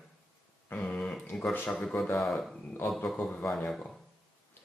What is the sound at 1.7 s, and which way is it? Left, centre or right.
Speech, centre.